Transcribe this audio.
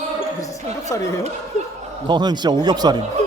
무슨 삼겹살이에요? 너는 진짜 오겹살임.